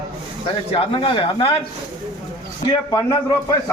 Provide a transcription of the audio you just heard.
त्याचे अण्णा का अण्णा? ये 50 रुपये.